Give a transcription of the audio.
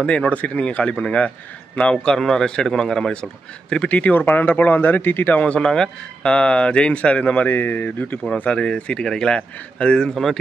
வந்து என்னோட சீட்டை நீங்கள் காலி பண்ணுங்கள், நான் உட்காரணும், நான் ரெஸ்ட் எடுக்கணுங்கிற மாதிரி சொல்கிறோம். திருப்பி டிடி ஒரு 12:30 போல் வந்தார். டிடிட்ட அவங்க சொன்னாங்க, ஜெயின் சார் இந்த மாதிரி டியூட்டி போகிறோம் சார், சீட்டு கிடைக்கல அது இதுன்னு சொன்னாங்க.